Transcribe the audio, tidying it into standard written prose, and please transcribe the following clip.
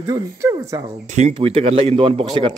Thingpui te kan la in dawn bawk si ka.